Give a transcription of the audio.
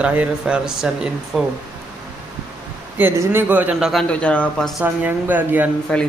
Terakhir version info. Oke, di sini gue contohkan untuk cara pasang yang bagian file.